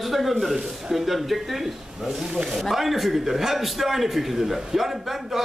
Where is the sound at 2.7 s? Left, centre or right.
Centre.